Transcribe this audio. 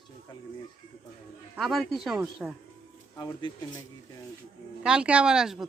কালকে নিয়ে এসে একটু কথা বলবো। আবার কি সমস্যা? আবার দেখবেন নাকি এটা। কালকে আবার আসবো।